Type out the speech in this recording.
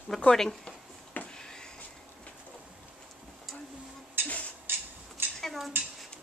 Recording. Hi, Mom.